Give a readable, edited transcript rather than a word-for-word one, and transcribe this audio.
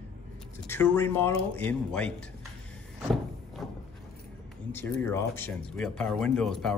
It's a touring model in white. Interior options. We have power windows, power